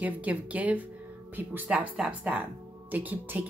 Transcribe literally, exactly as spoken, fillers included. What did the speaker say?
Give, give, give. People stop, stop, stop. They keep taking.